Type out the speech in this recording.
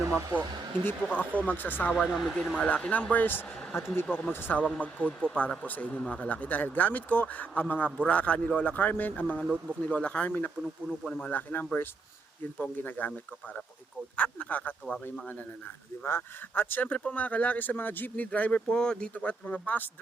Naman po, hindi po ako magsasawa na mamigay ng mga lucky numbers at hindi po ako magsasawang mag-code po para po sa inyo, mga kalaki. Dahil gamit ko ang mga buraka ni Lola Carmen, ang mga notebook ni Lola Carmen na punong-puno po ng mga lucky numbers, yun po ang ginagamit ko para po i-code. At nakakatuwa, may mga nananalo, di ba? At syempre po, mga kalaki, sa mga jeepney driver po dito po at mga bus